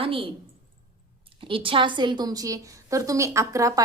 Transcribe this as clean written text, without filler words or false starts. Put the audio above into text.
आणि इच्छा असेल तुमची तर तुम्ही 11.